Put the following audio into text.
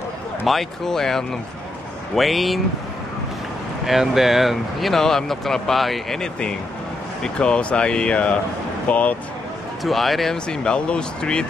Michael and Wayne. And then, you know, I'm not gonna buy anything because I bought two items in Melrose Street.